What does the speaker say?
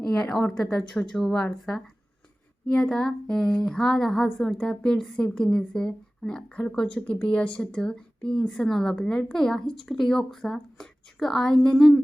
Eğer ortada çocuğu varsa ya da hala hazırda bir sevginizi hani karı koca gibi yaşadığı bir insan olabilir veya hiçbiri yoksa, çünkü ailenin.